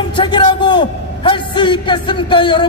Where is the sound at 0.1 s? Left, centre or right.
Centre.